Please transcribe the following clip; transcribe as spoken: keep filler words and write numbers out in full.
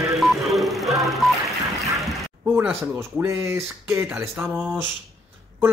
Muy buenas amigos culés, ¿qué tal estamos? Con